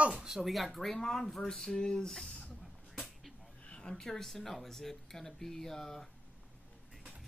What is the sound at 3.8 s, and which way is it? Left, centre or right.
Speech, centre.